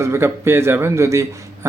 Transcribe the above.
Backup পেয়ে যাবেন। যদি